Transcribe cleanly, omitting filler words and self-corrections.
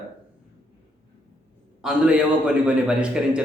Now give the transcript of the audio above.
అందులో ఏవో కొన్ని కొన్ని పరిష్కరించారు.